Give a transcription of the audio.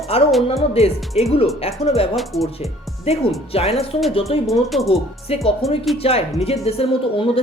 আরও অন্যান্য দেশ এগুলো এখনও ব্যবহার করছে। দেখুন, চায়নার সঙ্গে যতই বন্ধুত্ব হোক, সে কখনোই কি চায় নিজের দেশের মতো অন্য দেশ?